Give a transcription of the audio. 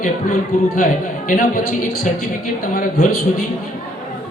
Approval પૂરું થાય એના પછી એક સર્ટિફિકેટ તમારા ઘર સુધી.